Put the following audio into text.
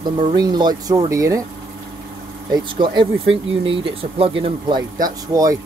The marine lights already in it. It's got everything you need. It's a plug in and play. That's why